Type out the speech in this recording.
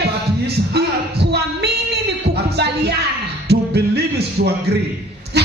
But his heart, Kuamini ni kukubaliana. To believe is to agree.